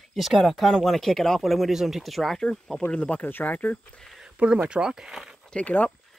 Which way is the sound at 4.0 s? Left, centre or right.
Centre.